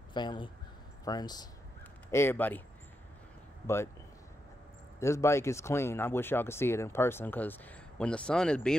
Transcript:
Family, friends, everybody. But this bike is clean. I wish y'all could see it in person, because when the sun is beaming